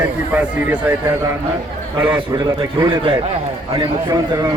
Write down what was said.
Pass serious आहे, त्या कळवा हॉस्पिटल आता घेऊन येत आहेत आणि मुख्यमंत्र्यांना.